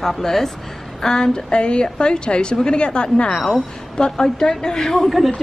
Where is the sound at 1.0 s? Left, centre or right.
Left.